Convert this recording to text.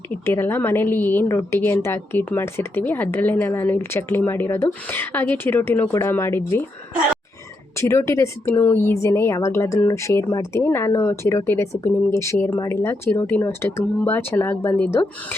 ಇಟ್ಟಿರಲ್ಲ. ಮನೇಲಿ ಏನು ರೊಟ್ಟಿಗೆ ಅಂತ ಅಕ್ಕಿ ಹಿಟ್ಟು ಮಾಡಿಸಿರ್ತೀವಿ, ಅದರಲ್ಲೇ ನಾನು ಇಲ್ಲಿ ಚಕ್ಲಿ ಮಾಡಿರೋದು. ಹಾಗೆ ಚಿರೋಟಿನೂ ಕೂಡ ಮಾಡಿದ್ವಿ. ಚಿರೋಟಿ ರೆಸಿಪಿನೂ ಈಸಿನೇ, ಯಾವಾಗಲಾದ್ರೂ ಶೇರ್ ಮಾಡ್ತೀನಿ. ನಾನು ಚಿರೋಟಿ ರೆಸಿಪಿ ನಿಮಗೆ ಶೇರ್ ಮಾಡಿಲ್ಲ. ಚಿರೋಟಿನೂ ಅಷ್ಟೇ ತುಂಬ ಚೆನ್ನಾಗಿ ಬಂದಿದ್ದು.